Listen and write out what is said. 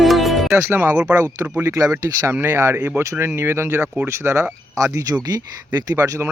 আসলাম আগরপাড়া উত্তরপল্লী ক্লাবের ঠিক সামনে। আর এই বছরের নিবেদন যেটা করছে তারা আদিযোগী, দেখতেই পারছো তোমরা।